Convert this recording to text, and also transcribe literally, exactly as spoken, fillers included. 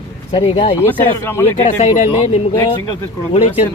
Sir, ಈಗ ಈ ಕಡೆ ಈ ಕಡೆ ಸೈಡಲ್ಲಿ ನಿಮ್ಗೆ ಸಿಂಗಲ್ ಫೇಸ್. ಉಳಿತಿರ್.